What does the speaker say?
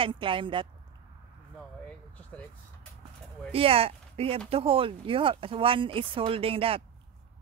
Can climb that. No, it's just that it's where Yeah, you have to hold. You have one is holding that.